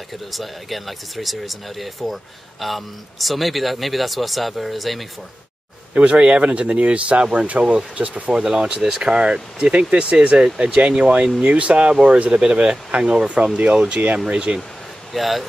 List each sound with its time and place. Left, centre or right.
0.3 s speech: centre
5.9 s speech: right
8.1 s speech: right
15.1 s speech: centre